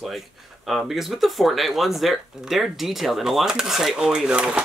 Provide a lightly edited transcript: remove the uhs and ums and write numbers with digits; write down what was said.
Like, because with the Fortnite ones, they're detailed, and a lot of people say, oh, you know,